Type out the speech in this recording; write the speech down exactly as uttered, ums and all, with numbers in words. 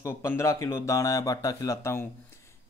को पंद्रह किलो दाना या बाटा खिलाता हूँ।